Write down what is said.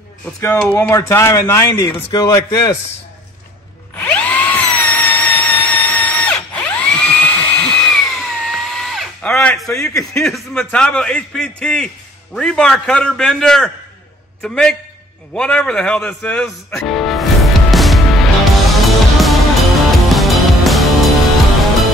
Let's go one more time at 90. Let's go like this. All right, so you can use the Metabo HPT rebar cutter bender to make whatever the hell this is.